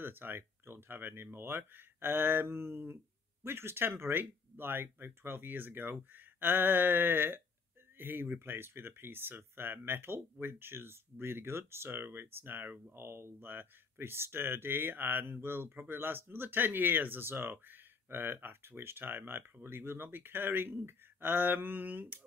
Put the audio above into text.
That I don't have anymore, which was temporary, like about 12 years ago. He replaced with a piece of metal, which is really good. So it's now all very sturdy and will probably last another 10 years or so, after which time I probably will not be caring.